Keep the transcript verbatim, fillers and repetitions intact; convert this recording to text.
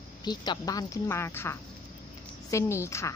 พลิกกลับด้านขึ้นมาค่ะ เส้นนี้ค่ะ